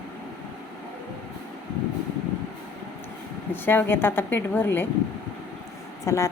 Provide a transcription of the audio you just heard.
शेवग्यात आता पीठ भरले. चला.